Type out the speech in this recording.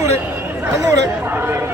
600.